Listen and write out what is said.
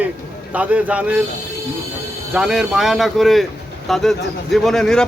তাদের জানের মায়া না করে তাদের জীবনের নিরাপত্তা।